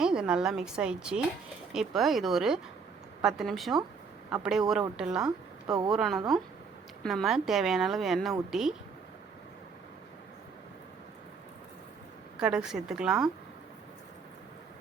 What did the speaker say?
இது நல்லா மிக்ஸ் ஆயிடுச்சு. இப்போ இது ஒரு 10 நிமிஷம் அப்படியே ஊற விட்டுடலாம். இப்போ ஊறினதும் நம்ம தேவையான அளவு எண்ணெய் ஊற்றி கடுகு சேர்த்துக்கலாம்.